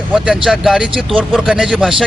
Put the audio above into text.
व त्यांच्या गाडीची तोडफोड करण्याची भाषा.